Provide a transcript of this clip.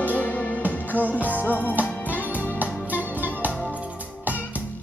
Corazón.